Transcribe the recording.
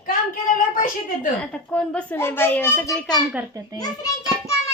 काम केलेलं पैसे देतो. आता कोण बसून आहे बाई, सगळी काम करतात.